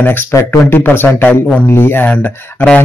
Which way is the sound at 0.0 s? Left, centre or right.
Left.